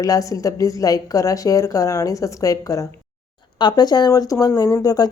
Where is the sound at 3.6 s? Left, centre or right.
Left.